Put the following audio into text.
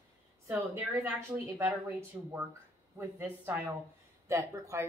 So there is actually a better way to work with this style that requires